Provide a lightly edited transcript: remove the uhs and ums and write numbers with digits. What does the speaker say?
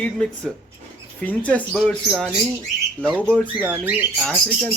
Seed mix finches birds కానీ, love birds కానీ, African.